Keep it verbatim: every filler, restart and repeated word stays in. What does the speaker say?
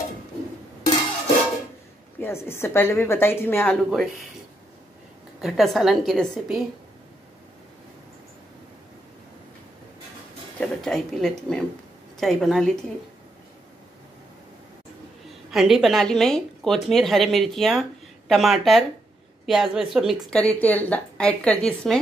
प्याज इससे पहले भी बताई थी मैं आलू गोश्त खट्टा सालन की रेसिपी। चलो चाय पी लेती मैं, चाय बना ली थी। हंडी बना ली मैं, कोथमीर, हरे मिर्चियाँ, टमाटर, प्याज वैसे मिक्स करी, तेल ऐड कर दी इसमें।